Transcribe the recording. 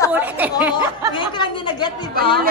Ulit eh. Oo, ngayon ko lang din na-get, di ba?